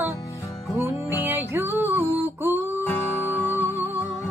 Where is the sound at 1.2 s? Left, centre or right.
Right.